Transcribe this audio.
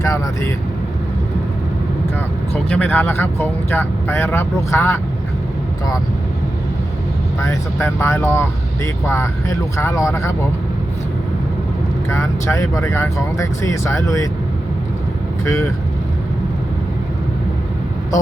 9 นาที ก็คงจะไม่ทันแล้วครับ คงจะไปรับลูกค้า ก่อน ไป standby รอดีกว่าให้ลูกค้ารอนะครับผม การใช้บริการของแท็กซี่สายลุย คือ